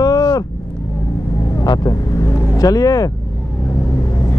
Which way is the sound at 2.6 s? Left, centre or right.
Left.